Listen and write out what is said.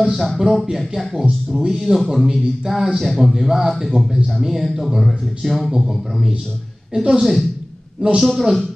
Fuerza propia que ha construido con militancia, con debate, con pensamiento, con reflexión, con compromiso. Entonces, nosotros